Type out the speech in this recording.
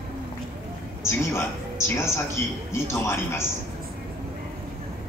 次は茅ヶ崎に停まります。